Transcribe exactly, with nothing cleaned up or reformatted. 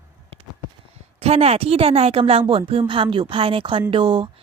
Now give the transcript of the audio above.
ขณะที่ดนัยกำลังบ่นพึมพำอยู่ภายในคอนโด